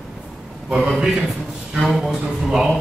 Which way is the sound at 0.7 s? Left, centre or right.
Centre.